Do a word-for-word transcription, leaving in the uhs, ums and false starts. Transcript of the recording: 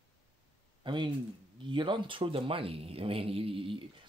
I mean, you don't throw the money. I mean, you, you,